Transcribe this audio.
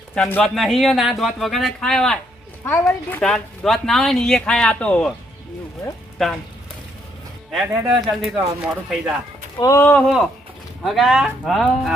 તન દોત નહીં હોય ને, આ દોત વગર ખાય હોય. હા વળી ઠીક. તાન દોત ના હોય ને એ ખાય આ તો. એવું હે? તાન હેડ હેડ જલ્દી, તો મોડું થઈ જા. ઓહો હગા. હા.